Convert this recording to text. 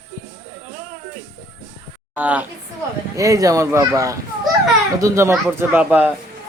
এই যে আমার বাবা নতুন জামা পরছে বাবা।